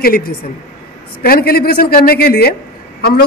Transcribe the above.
Calibration. Span calibration करने के लिए हम लोग।